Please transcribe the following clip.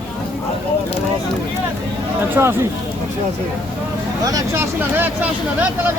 180। 180। 180 না, 180 না।